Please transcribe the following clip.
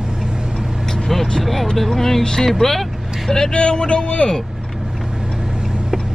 Bro, chill out with that lame shit, bro. Put that damn window up.